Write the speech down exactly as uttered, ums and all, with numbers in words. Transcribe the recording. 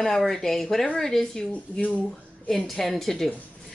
Hour a day, whatever it is you, you intend to do.